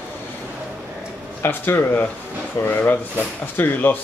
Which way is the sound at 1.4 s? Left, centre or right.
Left.